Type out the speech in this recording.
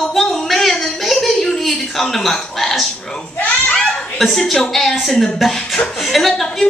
One man, then maybe you need to come to my classroom. But sit your ass in the back and let the few